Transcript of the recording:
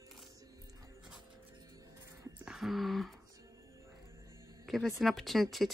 Oh, give us an opportunity